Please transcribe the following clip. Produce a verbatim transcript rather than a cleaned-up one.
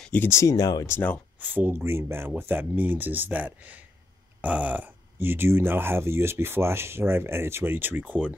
You can see now it's now full green band. What that means is that uh, you do now have a U S B flash drive and it's ready to record.